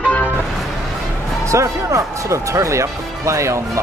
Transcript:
So if you're not sort of totally up to play on